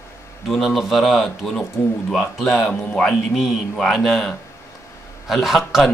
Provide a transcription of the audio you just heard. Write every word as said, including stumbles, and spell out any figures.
دون نظارات ونقود وأقلام ومعلمين وعناء؟ هل حقا؟